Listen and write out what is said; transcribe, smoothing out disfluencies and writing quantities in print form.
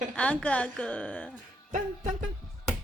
아그 아그. 땅땅땅.